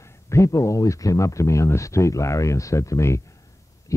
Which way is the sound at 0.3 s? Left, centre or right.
Left.